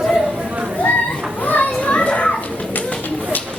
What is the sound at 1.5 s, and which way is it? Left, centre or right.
Children playing, left.